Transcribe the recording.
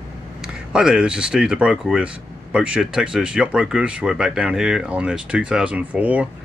Hi there, this is Steve the Broker with Boatshed Texas Yacht Brokers. We're back down here on this 2004